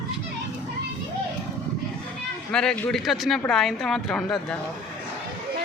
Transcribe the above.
మరి గుడికి వచ్చినప్పుడు ఆయనతో మాత్రం ఉండొద్దా?